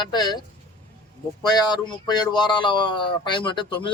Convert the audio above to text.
అంటే 36, 37 వారాల టైం అంటే 9.